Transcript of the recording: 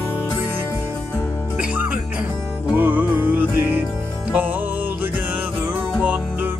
Worthy, altogether wonderful.